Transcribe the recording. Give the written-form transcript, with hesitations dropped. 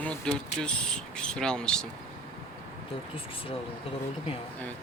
Bunu 400 küsur almıştım. 400 küsür aldım. O kadar oldu mu ya? Evet.